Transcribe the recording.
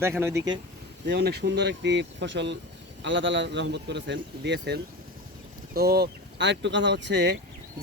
দেখেন ওইদিকে যে অনেক সুন্দর একটি ফসল আল্লাহ তাআলা রহমত করেছেন, দিয়েছেন। তো আরেকটু কথা হচ্ছে।